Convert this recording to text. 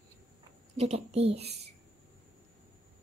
Look at this.